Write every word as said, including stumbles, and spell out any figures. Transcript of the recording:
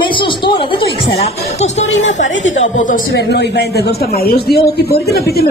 Αμέσως τώρα, δεν το ήξερα. Το story είναι απαραίτητο από το σημερινό event εδώ στα Μάιλος, διότι μπορείτε να πείτε με